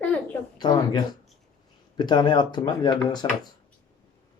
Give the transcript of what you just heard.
Ben atacağım. Tamam gel. Bir tane attım ben. Diğerlerini sen at.